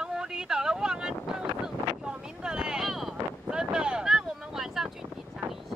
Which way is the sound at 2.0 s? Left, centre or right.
Centre.